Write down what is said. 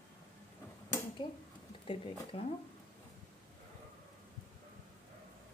Okay, திருப்பி வைக்கலாம்.